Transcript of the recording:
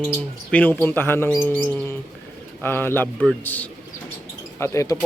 pinupuntahan ng lovebirds. At ito po.